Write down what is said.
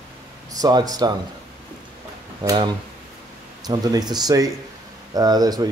Side stand. Underneath the seat, there's where